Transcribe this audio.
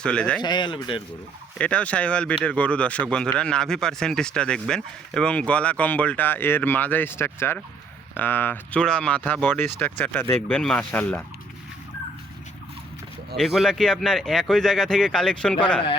চলে যায়। শাহিওয়াল বিটের গরু। এটাও শাহিওয়াল বিটের গরু। দর্শক বন্ধুরা, নাভি পার্সেন্টেজটা দেখবেন এবং গলা কম্বলটা, এর মাজা স্ট্রাকচার, চূড়া মাথা, বডি স্ট্রাকচারটা দেখবেন মাশাল্লাহ। এগুলা কি আপনার একই জায়গা থেকে কালেকশন করা? না,